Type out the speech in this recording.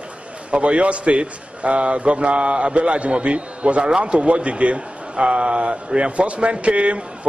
Of Oyo State, Governor Abiola Ajimobi, was around to watch the game. Reinforcement came.